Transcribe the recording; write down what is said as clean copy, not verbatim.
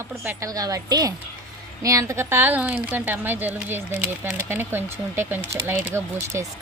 అప్పుడు పెట్టాలి కాబట్టి నేను అంతగా తాగను, ఎందుకంటే అమ్మాయి జలుబు చేసిందని చెప్పి. అందుకని కొంచెం ఉంటే కొంచెం లైట్గా బూస్ట్ వేసుకు.